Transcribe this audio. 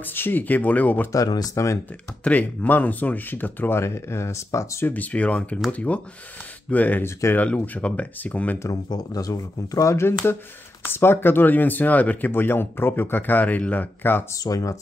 C che volevo portare onestamente a 3, ma non sono riuscito a trovare spazio e vi spiegherò anche il motivo. 2 risucchiare la luce, vabbè, si commentano un po' da solo contro Agent. Spaccatura dimensionale perché vogliamo proprio cacare il cazzo ai mazzi.